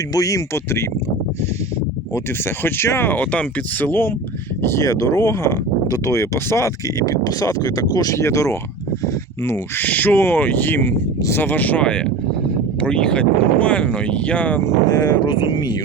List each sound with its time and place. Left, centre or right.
0.1 s speech: left
0.5 s speech: left
2.6 s speech: left
3.1 s speech: left
4.6 s speech: left
7.0 s speech: left
8.2 s speech: left
9.7 s speech: left
14.9 s speech: left